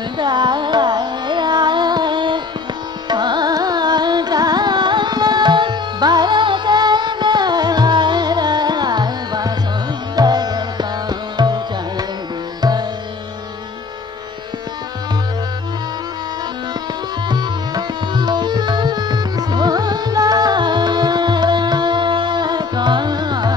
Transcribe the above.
(no speech)